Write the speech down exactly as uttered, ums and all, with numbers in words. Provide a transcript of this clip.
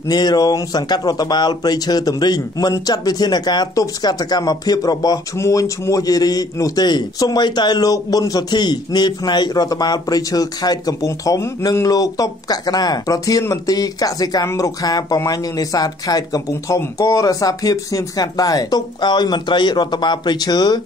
នាយរងសង្កាត់រដ្ឋបាលព្រៃឈើទំរីងមិនចាត់វិធានការទប់ស្កាត់សកម្មភាពរបស់ឈ្មួញឈ្មោះយេរីនោះទេ។ សូម្បីតែលោកប៊ុនសុធីនាយផ្នែករដ្ឋបាលព្រៃឈើខេត្តកំពង់ធំ និងលោកតុបកក្កដាប្រធានមន្ទីរកសិកម្មរុក្ខាប្រមាញ់និងនេសាទខេត្តកំពង់ធំក៏រក្សាភាពស្ងៀមស្ងាត់ដែរ ទុកឲ្យមន្ត្រីរដ្ឋបាលព្រៃឈើ